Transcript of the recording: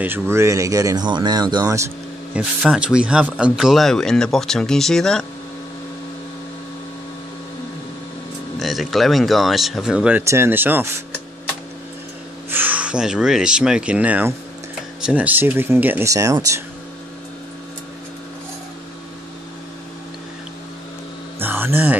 It's really getting hot now, guys. In fact, we have a glow in the bottom. Can you see that? There's a glowing, guys. I think we better turn this off. That is really smoking now. So let's see if we can get this out. Oh no,